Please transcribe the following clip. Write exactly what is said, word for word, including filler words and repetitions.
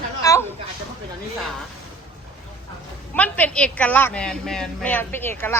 เอ้า อาจจะไม่เป็นอนิสา มันเป็นเอกลักษณ์ แมนแมน แมนเป็นเอกลักษณ์.